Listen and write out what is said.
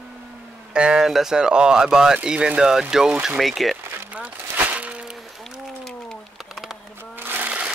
And that's not all. I bought even the dough to make it. Mustard. Ooh, look at that, honey bun.